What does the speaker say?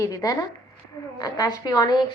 দিই, তাই না? কাশফি অনেক।